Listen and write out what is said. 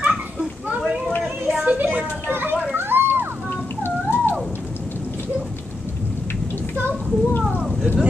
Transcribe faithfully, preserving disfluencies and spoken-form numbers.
You wouldn't want to be out there on that water. It's so cool. Is it?